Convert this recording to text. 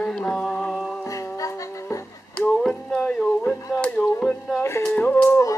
Yo.